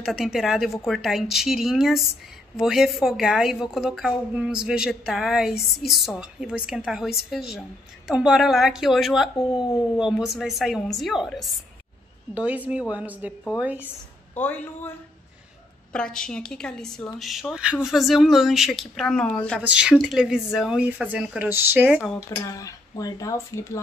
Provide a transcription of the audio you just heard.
Tá temperado, eu vou cortar em tirinhas, vou refogar e vou colocar alguns vegetais e só. E vou esquentar arroz e feijão. Então bora lá que hoje o almoço vai sair 11 horas. 2000 anos depois. Oi, Lua! Pratinho aqui que a Alice lanchou. Eu vou fazer um lanche aqui pra nós. Eu tava assistindo televisão e fazendo crochê. Ó, pra guardar, o Felipe.